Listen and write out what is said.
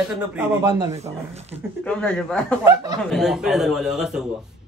نه پرېږدي. بنده مې کوم. کوم ځای چې. کوم ځای چې هغه څه وو؟